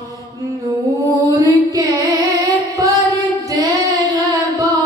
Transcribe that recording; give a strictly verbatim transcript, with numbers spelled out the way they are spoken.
नूर के पर्दे।